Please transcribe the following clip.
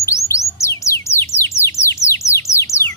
(no speech)